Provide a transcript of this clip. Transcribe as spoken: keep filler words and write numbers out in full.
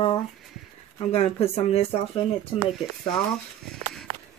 I'm gonna put some of this off in it to make it soft.